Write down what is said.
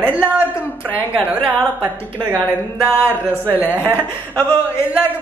എല്ലാവർക്കും പ്രാങ്കാണ്. ഒരാളെ പറ്റിക്കണത് കാണാൻ എന്താ രസല്ലേ. അപ്പൊ എല്ലാവർക്കും.